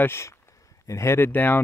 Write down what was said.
And headed down